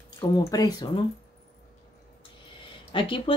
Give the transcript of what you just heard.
Como preso, ¿no? Aquí puede.